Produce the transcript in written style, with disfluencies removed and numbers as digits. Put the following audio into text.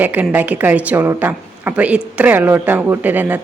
ഒക്കെ ഉണ്ടാക്കി കഴിച്ചോളൂ കേട്ടോ. അപ്പോൾ ഇത്രയേ ഉള്ളൂ കേട്ടോ കൂട്ടുകാരെ.